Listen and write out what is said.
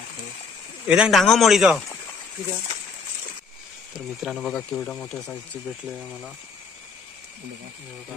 वेदांग डांगो मोडीचो. तर मित्रांनो, बघा केवढ्या मोठ्या साईजची भेटले आम्हाला. हे बघा.